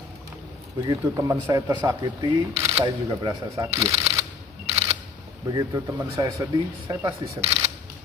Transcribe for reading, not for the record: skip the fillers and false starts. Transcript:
Begitu teman saya tersakiti, saya juga berasa sakit. Begitu teman saya sedih, saya pasti sedih.